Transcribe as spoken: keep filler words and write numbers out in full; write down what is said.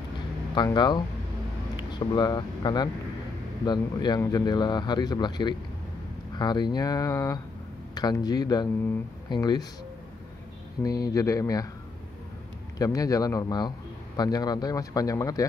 Tanggal sebelah kanan dan yang jendela hari sebelah kiri. Harinya kanji dan English. Ini J D M ya. Jamnya jalan normal. Panjang rantai masih panjang banget ya.